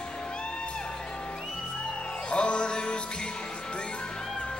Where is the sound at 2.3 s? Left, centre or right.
Left.